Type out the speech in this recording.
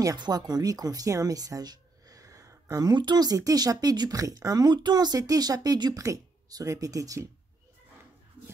Fois qu'on lui confiait un message. Un mouton s'est échappé du pré, un mouton s'est échappé du pré, se répétait-il.